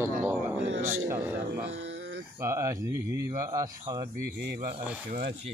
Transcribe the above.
Wa ahlihi wa ashabihi wa azwajihi.